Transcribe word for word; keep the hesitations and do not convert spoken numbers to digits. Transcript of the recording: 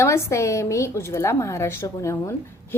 नमस्ते, मी उज्ज्वला, महाराष्ट्र पुण्याहून.